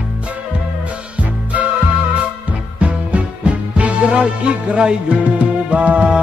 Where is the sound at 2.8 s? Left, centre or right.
Right.